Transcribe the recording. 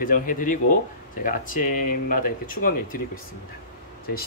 배정해드리고 제가 아침마다 이렇게 축원을 드리고 있습니다. 저희.